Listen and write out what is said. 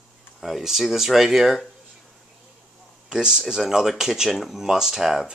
Alright, you see this right here? This is another kitchen must-have.